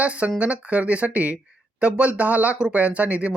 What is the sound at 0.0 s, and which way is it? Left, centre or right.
A man's voice, centre.